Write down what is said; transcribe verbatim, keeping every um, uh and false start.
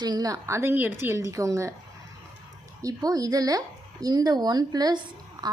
சரிங்களா? அதை இங்கே எடுத்து எழுதிக்கோங்க. இப்போது இதில் இந்த ஒன் ப்ளஸ்.